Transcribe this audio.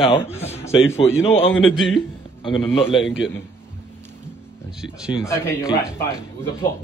Now, so he thought, you know what I'm going to do? I'm going to not let him get them. And shit, tunes. Okay, you're right, fine. It was a plot.